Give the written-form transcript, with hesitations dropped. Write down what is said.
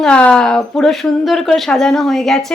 পুরো সুন্দর করে সাজানো হয়ে গেছে।